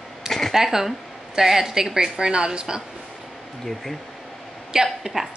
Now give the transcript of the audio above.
Back home. Sorry, I had to take a break for a nausea spell. You okay? Yep, it passed.